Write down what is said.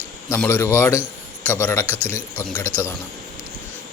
നമ്മളൊരുപാട് ഖബറടക്കത്തിൽ പങ്കെടുത്തതാണ്.